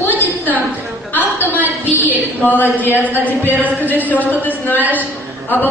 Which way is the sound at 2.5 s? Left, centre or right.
Left.